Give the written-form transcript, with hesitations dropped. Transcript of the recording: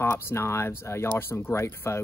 Hopps Knives. Y'all are some great folks.